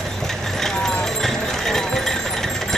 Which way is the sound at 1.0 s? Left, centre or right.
Centre.